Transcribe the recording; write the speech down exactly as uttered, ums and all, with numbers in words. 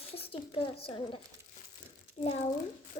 Stickers ഉണ്ട്. Love.